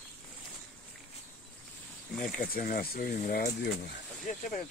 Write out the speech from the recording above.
Nekad sam ja s ovim radio. A gdje tebe?